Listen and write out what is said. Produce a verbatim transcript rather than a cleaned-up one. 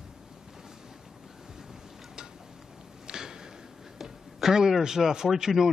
Currently, there's uh, forty-two known